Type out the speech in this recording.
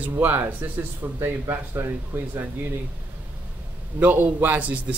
WAS. This is from David Batstone in Queensland Uni. Not all WAS is the